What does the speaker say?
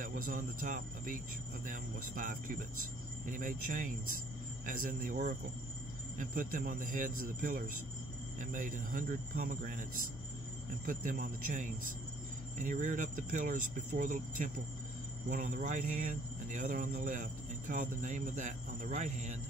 That was on the top of each of them was 5 cubits. And he made chains, as in the oracle, and put them on the heads of the pillars, and made 100 pomegranates, and put them on the chains. And he reared up the pillars before the temple, one on the right hand and the other on the left, and called the name of that on the right hand.